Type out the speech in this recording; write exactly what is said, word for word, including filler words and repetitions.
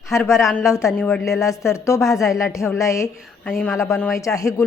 हरभरा आणला होता निवडलेलाच, तर तो भाजायला ठेवला आहे आणि मला बनवायचा आहे गुल.